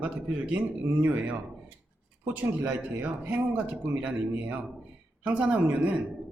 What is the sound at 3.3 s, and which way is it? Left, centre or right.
Speech, centre.